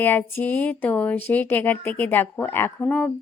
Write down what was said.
আছি। তো সেই টেকার থেকে দেখো এখনও।